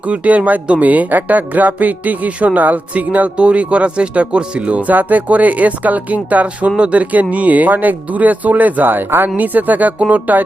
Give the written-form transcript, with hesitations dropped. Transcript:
লিকুইডের মাধ্যমে একটা gravitational signal তৈরি করার চেষ্টা করছিল, যাতে করে স্কাল কিং তার সৈন্যদেরকে নিয়ে অনেক দূরে চলে যায় আর নিচে থাকা কোনো।